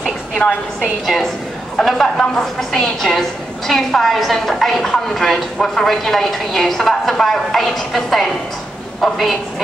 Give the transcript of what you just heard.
69 procedures, and of that number of procedures, 2,800 were for regulatory use, so that's about 80% of the